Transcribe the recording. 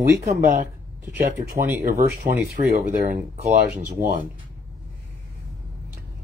We come back to chapter 20 or verse 23 over there in Colossians 1.